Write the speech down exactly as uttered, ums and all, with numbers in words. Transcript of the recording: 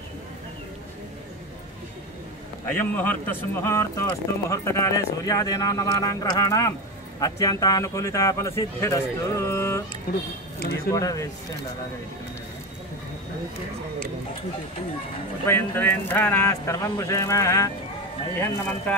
అయం ముహూర్త సుముహూర్తో అస్తు. ముహూర్తకాలే సూర్యాదీనాం నవానాం గ్రహాణాం అత్యంతానుకూలితా ఫలసిద్ధిరస్తు. మీరు కూడా వేసేయండి అలాగే. ఉపయంద్రేంధానాస్తర్వం విషయమ మహ్యన్నమంతా.